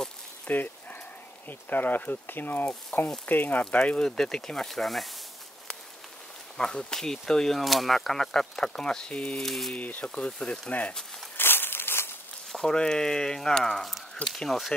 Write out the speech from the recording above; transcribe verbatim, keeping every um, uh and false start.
っていたらフキの根茎がだいぶ出てきましたね。まあ、フキというのもなかなかたくましい植物ですね。これがフキの成